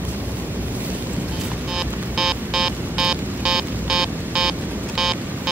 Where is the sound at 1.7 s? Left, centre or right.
Centre.